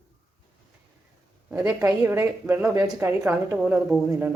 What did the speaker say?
അതേ കൈ ഇവിടെ വെള്ളം ഉപയോഗിച്ച് കഴുകി കളഞ്ഞിട്ട് പോലും അത് പോകുന്നില്ല.